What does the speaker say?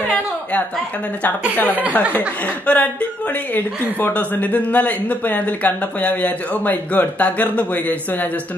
തുടക്കം തന്നെ ചടപ്പിച്ചാണ്. ഒരു അടിപൊളി എഡിറ്റിംഗ് ഫോട്ടോസ് ഉണ്ട്. ഇത് ഇന്നലെ ഇന്നിപ്പോ ഞാൻ ഇതിൽ കണ്ടപ്പോ ഞാൻ വിചാരിച്ചു, ഓ my God, തകർന്നു പോയി ഗൈസ്. സോ ഞാൻ ജസ്റ്റ്.